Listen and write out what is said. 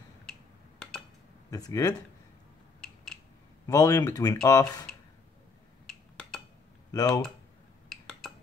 That's good. Volume between off, low.